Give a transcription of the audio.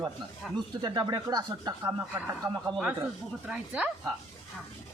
नाही. नुसतं त्या डबड्याकडे असं टक्का मका टक्का मका बघत राहा. असंच बघत राहायचं. हा. हा.